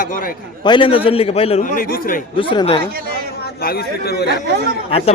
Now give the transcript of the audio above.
पहिल्यांदा जनली का? पहिलं रू? नाही, दुसरं आहे. दुसऱ्यांदा आहे का? 22 लिटर वर आहे. आता.